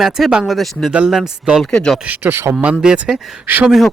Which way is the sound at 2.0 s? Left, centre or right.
Right.